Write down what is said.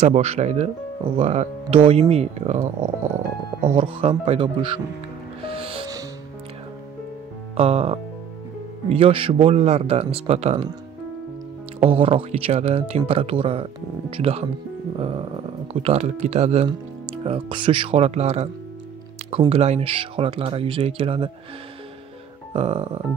Boshlaydi va doimiy og'riq ham paydo bo'lishi mumkin. Yosh bolalarda nisbatan og'irroq kechadi, temperatura juda ham ko'tarilib ketadi, qusish holatlari, ko'ngil aynish holatlari yuzaga keladi.